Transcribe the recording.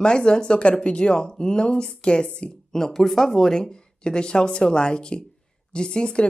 Mas antes eu quero pedir, ó, não esquece, não, por favor, hein, de deixar o seu like, de se inscrever.